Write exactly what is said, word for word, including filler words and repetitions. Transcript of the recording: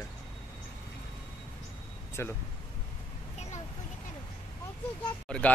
चलो। और।